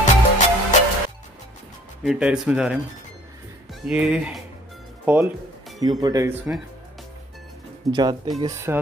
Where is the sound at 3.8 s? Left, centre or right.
Centre.